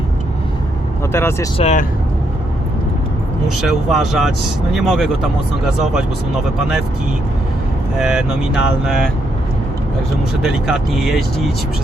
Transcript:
No teraz jeszcze muszę uważać, no nie mogę go tam mocno gazować, bo są nowe panewki nominalne, także muszę delikatnie jeździć.